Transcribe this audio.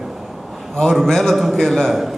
அவர் மேலே தூக்கையில்.